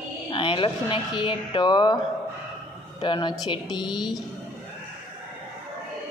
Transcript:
અહીંયા લખી નાખીએ ટ, ટનો છે ટી.